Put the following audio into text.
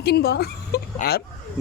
কিনবো। আর?